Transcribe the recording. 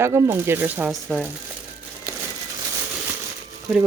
작은 봉지를 사왔어요. 그리고